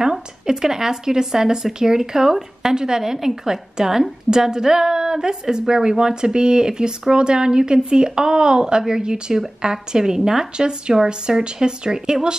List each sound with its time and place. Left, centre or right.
0.0 s speech: centre